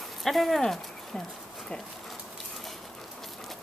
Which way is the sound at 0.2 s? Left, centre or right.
Centre.